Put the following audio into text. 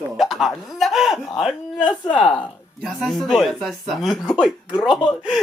あんなさ、優しさだよ、優しさ。むごい黒。